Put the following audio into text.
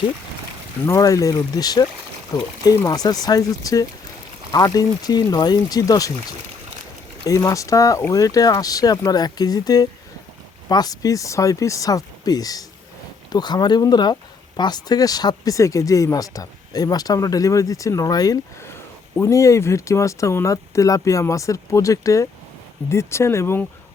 নড়াইলের উদ্দেশ্যে। তো এই মাছের সাইজ হচ্ছে 8 ইঞ্চি, 9 ইঞ্চি, 10 ইঞ্চি। এই মাছটা ওয়েটে আসছে আপনার 1 কেজিতে 5 piece, 6 piece, 7 piece. তো খামারি বন্ধুরা, 5 থেকে 7 পিসে কেজি এই মাছটা। এই মাছটা আমরা ডেলিভারি দিচ্ছি নড়াইল। উনি এই ভেটকি মাছটা ওনার তেলাপিয়া মাছের প্রজেক্টে দিচ্ছেন এবং।